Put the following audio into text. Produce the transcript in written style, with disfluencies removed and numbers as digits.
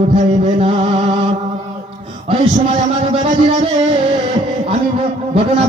উঠাইবে না। ওই সময় আমার বাবাজিরা রে, আমি ঘটনা।